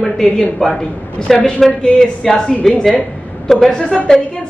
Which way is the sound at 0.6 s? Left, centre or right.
Left.